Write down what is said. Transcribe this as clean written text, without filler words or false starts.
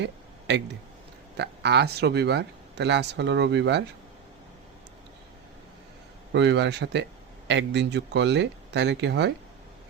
একদিন। তা আজ রবিবার, তাহলে আজ হলো রবিবার, রবিবারের সাথে একদিন যোগ করলে তাহলে কি হয়?